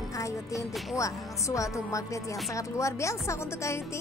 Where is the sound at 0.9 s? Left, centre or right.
Left.